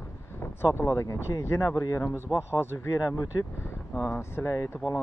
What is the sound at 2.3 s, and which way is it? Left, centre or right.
Speech, right.